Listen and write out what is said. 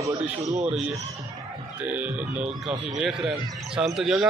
کبڈی شروع ہو رہی ہے تے لوک کافی ویکھ رہے ہن۔ سانوں تے جگہ۔